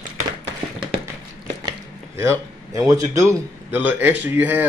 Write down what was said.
Yep. And what you do, the little extra you have.